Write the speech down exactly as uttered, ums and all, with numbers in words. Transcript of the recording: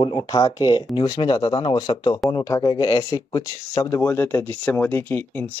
उठा के न्यूज़ में जाता था ना वो सब, तो फोन उठा के अगर ऐसे कुछ शब्द बोल देते जिससे मोदी की।